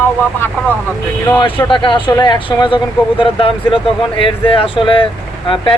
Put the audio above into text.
বাপ 18,000 থেকে। 900 টাকা। আসলে এক সময় যখন কবুতরের দাম ছিল তখন এর যে আসলে।